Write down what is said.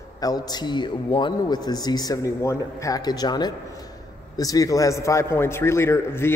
LT1 with the Z71 package on it. This vehicle has the 5.3 liter V8.